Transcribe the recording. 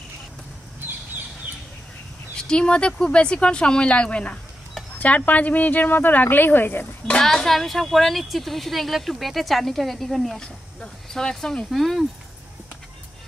Steam হতে খুব বেশিক্ষণ সময় লাগবে না, 4-5 মিনিটের মতো রাখলেই হয়ে যাবে। যা আছে আমি সব করে নিচ্ছি, তুমি শুধু এগুলো একটু বেটে চাটনিটা রেডি করে নিয়ে আসো। সব একসঙ্গে। হুম।